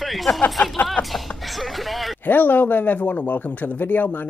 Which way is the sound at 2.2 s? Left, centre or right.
Left.